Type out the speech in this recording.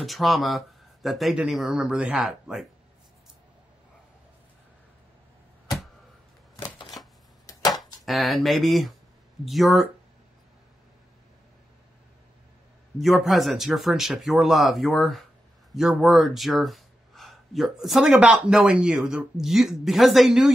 Trauma that they didn't even remember they had. Like, and maybe your presence, your friendship, your love, your words, your something about knowing you, because they knew.